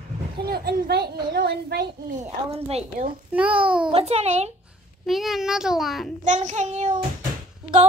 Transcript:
Can you invite me? No, invite me. I'll invite you. No. What's your name? Mean another one. Then can you go?